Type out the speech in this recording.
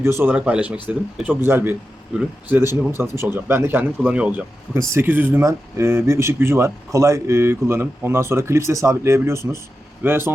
Videosu olarak paylaşmak istedim. Çok güzel bir ürün. Size de şimdi bunu tanıtmış olacağım. Ben de kendim kullanıyor olacağım. Bakın 800 lümen bir ışık gücü var. Kolay kullanım. Ondan sonra klipsle sabitleyebiliyorsunuz. Ve son